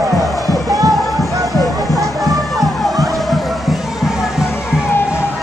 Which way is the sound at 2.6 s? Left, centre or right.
Centre.